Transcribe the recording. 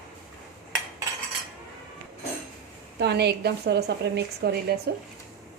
તો આને એકદમ સરસ આપણે મિક્સ કરી લેશું.